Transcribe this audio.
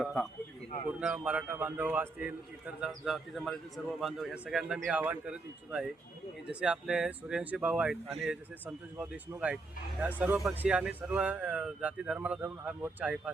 पूर्ण मराठा बांधव असतील, इतर जाती जमातीतील सर्व बांधव, ह्या सगळ्यांना मी आवाहन करत इच्छित आहे की जसे आपले सूर्यवंशी भाऊ आहेत आणि जसे संतोष भाऊ देशमुख आहेत, या सर्व पक्षी आणि सर्व जाती धर्माला धरून हा मोर्चा आहे.